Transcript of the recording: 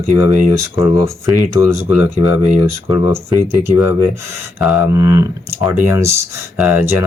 কিভাবে ইউজ করব, ফ্রি টুলসগুলো কিভাবে ইউজ করব, ফ্রিতে কিভাবে অডিয়েন্স।